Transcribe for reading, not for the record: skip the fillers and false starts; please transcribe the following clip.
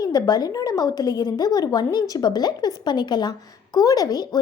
இந்த பலூனோட மவுத்தில் இருந்து ஒரு 1 இன்ச் பபிளை ட்விஸ்ட் பண்ணிக்கலாம். கூடவே ஒரு